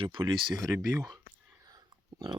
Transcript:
По лісі грибів.